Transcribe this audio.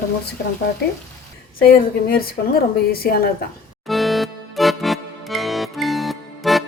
முடிச்சுக்கிறேன் பாட்டி. செய்கிறதுக்கு முயற்சி பண்ணுங்கள், ரொம்ப ஈஸியானது தான்.